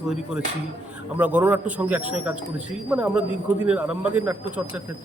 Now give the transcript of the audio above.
তৈরি করেছি, আমরা গণনাট্য সঙ্গে একসঙ্গে কাজ করেছি। মানে আমরা দীর্ঘদিনের আরামবাগের নাট্যচর্চার ক্ষেত্রে।